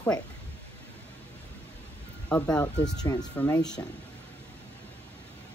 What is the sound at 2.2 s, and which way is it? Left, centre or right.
Speech, centre.